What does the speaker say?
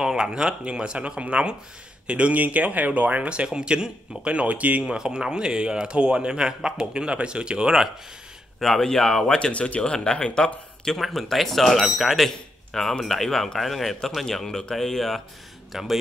Ngon lành hết nhưng mà sao nó không nóng? Thì đương nhiên kéo theo đồ ăn nó sẽ không chín. Một cái nồi chiên mà không nóng thì là thua anh em ha, bắt buộc chúng ta phải sửa chữa rồi. Rồi bây giờ quá trình sửa chữa hình đã hoàn tất. Trước mắt mình test sơ lại một cái đi. Đó, mình đẩy vào một cái nó ngay lập tức nó nhận được cái cảm biến.